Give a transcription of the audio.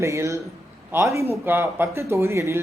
நிலையில் அதிமுக 10 தொகுதிகளில்.